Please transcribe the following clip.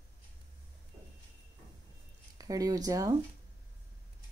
खड़ी हो जाओ।